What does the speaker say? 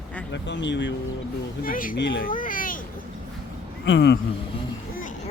แล้วก็มีวิวดูขึ้นมาถึงนี่เลย อือหือ